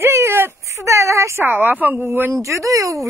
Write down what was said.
这个四袋子还少啊，放姑姑，你绝对有50。